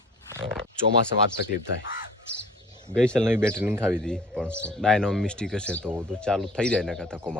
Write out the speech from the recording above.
ચોમાસામાં આ જ તકલીફ થાય. ગઈ સાલ નવી બેટરી નંખાવી હતી, પણ ડાયનો મિસ્ટેક હશે તો ચાલુ થઈ જાય, નકર ધક્કો.